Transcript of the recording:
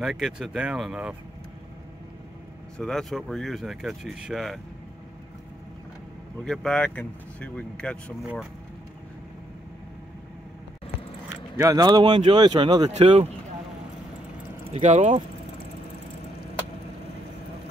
That gets it down enough. So that's what we're using to catch these shad. We'll get back and see if we can catch some more. You got another one, Joyce, or another two? You got off?